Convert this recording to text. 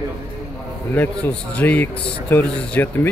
Lexus GX 470.